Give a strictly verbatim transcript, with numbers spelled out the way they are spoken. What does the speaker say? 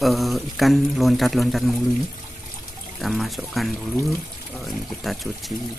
Uh, ikan loncat-loncat mulu ini. Kita masukkan dulu, uh, ini kita cuci.